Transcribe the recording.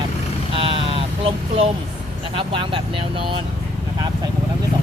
กลมๆนะครับ วางแบบแนวนอนนะครับ ใส่หมวกกันน็อกได้สอง